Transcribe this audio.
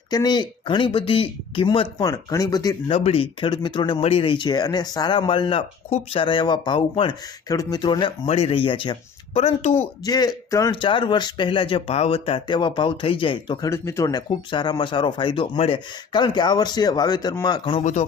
તેની ઘણી બધી કિંમત પણ ઘણી બધી નબળી ખેડૂત મિત્રોને મળી રહી છે અને સારા માલના ખૂબ સારા એવા ભાવ પણ ખેડૂત મિત્રોને મળી રહ્યા છે. પરંતુ જે 3-4 વર્ષ પહેલાં જે ભાવ હતા તેવા ભાવ થઈ જાય તો ખેડૂત મિત્રોને ખૂબ સારામાં સારો ફાયદો મળે, કારણ કે આ વર્ષે વાવેતરમાં ઘણો બધો.